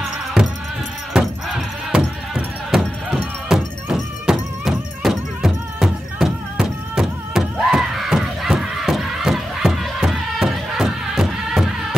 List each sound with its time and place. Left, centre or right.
0.4 s music: centre
1.9 s music: centre